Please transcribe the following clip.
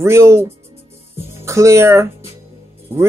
Real clear,